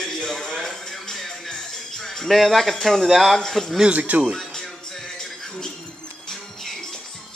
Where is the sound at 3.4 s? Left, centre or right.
Centre.